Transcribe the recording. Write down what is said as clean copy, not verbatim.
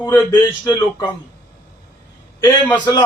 پورے دیش دے لوکاں نوں۔ ایہہ مسئلہ۔